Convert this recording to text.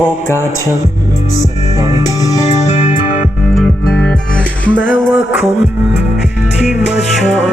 อกาสฉันสักหน่อย แม้ว่าคน ที่มาชอบ